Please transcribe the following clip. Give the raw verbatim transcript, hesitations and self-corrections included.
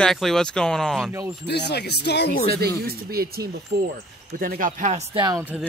Exactly what's going on. He knows who This is like a Star Wars He said they movie. Used to be a team before, but then it got passed down to this.